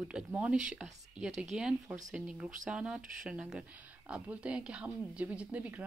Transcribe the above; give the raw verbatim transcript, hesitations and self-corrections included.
Admonish us yet again for sending Rukhsana to Srinagar. आप बोलते हैं कि हम जब जितने भी।